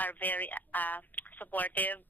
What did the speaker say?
Are very supportive.